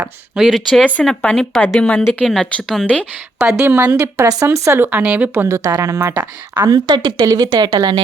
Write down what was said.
వీరు చేసిన పని 10 మందికి నచ్చుతుంది, 10 మంది ప్రశంసలు అనేవి పొందుతారనమాట. అంతటి తెలివితేటలు.